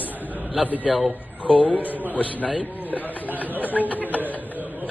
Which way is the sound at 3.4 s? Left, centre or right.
Left.